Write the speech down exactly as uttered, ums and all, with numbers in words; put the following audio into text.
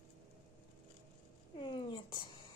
Нет.